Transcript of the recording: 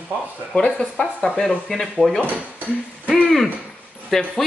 Pasta. Por eso es pasta, pero tiene pollo. Te fui.